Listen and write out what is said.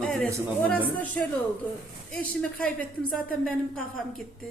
Evet, mısın ablam benim? orası da şöyle oldu. Eşimi kaybettim, zaten benim kafam gitti.